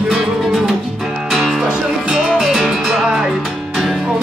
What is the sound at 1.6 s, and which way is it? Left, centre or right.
Music, centre.